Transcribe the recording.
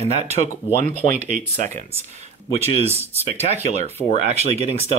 And that took 1.8 seconds, which is spectacular for actually getting stuff